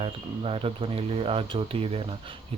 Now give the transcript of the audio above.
Lawyer ಧ್ವನಿಯಲ್ಲಿ ಆ ಜ್ಯೋತಿ ಇದೇನಾ?